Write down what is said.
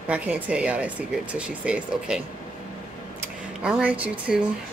But I can't tell y'all that secret till she says okay. All right, you two.